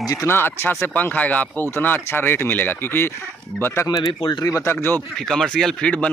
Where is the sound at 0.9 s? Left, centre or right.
Left.